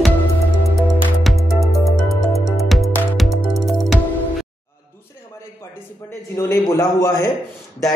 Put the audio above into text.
दूसरे हमारे एक पार्टिसिपेंट है जिन्होंने बोला हुआ है।